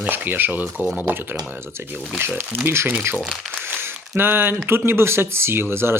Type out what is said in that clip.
Знижки я ще додатково, мабуть, отримаю за це діло. Більше нічого. Тут ніби все ціле. Зараз.